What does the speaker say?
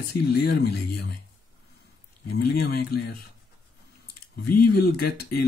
ऐसी लेयर मिलेगी हमें, ये मिल गई हमें एक layer. We will get a